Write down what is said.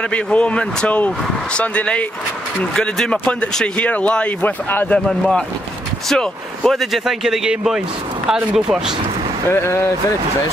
To be home until Sunday night. I'm going to do my punditry here live with Adam and Mark. So, what did you think of the game, boys? Adam, go first. Very professional.